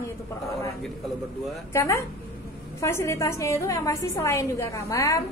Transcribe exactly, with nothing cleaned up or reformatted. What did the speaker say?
Itu per orang. Per orang. Jadi kalau berdua Karena fasilitasnya itu yang pasti selain juga kamar,